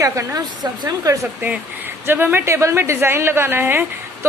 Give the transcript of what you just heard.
क्या करना है उस हिसाब से हम कर सकते हैं। जब हमें टेबल में डिज़ाइन लगाना है तो।